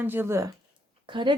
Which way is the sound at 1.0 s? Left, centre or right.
Right.